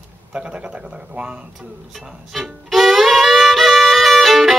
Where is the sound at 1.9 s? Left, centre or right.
Centre.